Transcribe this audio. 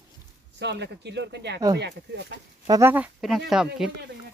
ซ่อมแล้วก็กินรถกันอยาก เออ บ่อยากก็คือเอาไป ไปไปไป ไปนั่งซ่อมกิน